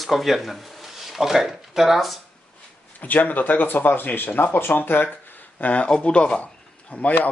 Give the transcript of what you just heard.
W jednym. Ok, teraz idziemy do tego, co ważniejsze. Na początek obudowa. Moja